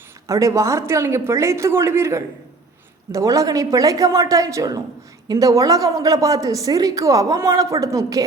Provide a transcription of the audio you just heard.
அவருடைய வார்த்தையால் நீங்கள் பிழைத்து கொள்வீர்கள். இந்த உலகம் நீ பிழைக்க மாட்டான்னு சொல்லும். இந்த உலகம் உங்களை பார்த்து சிரிக்கும், அவமானப்படுத்தும்.